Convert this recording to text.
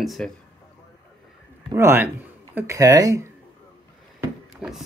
Right, okay. Let's